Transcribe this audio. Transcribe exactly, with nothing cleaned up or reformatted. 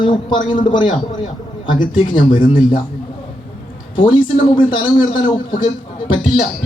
ഉപ്പ ഇറങ്ങി നിന്നിട്ട് പറയാം, അകത്തേക്ക് ഞാൻ വരുന്നില്ല. പോലീസിന്റെ മുമ്പിൽ തല ഉയർത്താൻ ഉപ്പക്ക് പറ്റില്ല.